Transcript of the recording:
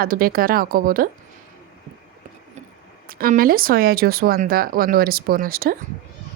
ಅದು ಬೇಕಾದ್ರೆ ಹಾಕೋಬೋದು. ಆಮೇಲೆ ಸೋಯಾ ಜ್ಯೂಸ್ 1-1.5 ಸ್ಪೂನಷ್ಟು.